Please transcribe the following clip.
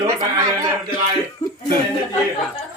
มาสัมภาษณ์เด้อ จะไร